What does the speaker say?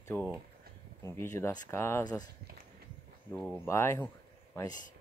Um vídeo das casas do bairro, mas.